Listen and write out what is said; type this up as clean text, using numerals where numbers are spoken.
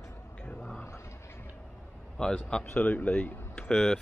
Look at that. That is absolutely perfect.